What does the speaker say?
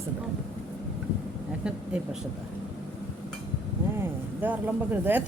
এখন এই পাশে দাও। হ্যাঁ, দাও, আর লম্বা করে দাও। এত।